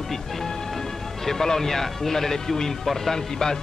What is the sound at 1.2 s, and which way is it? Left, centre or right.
Speech, centre.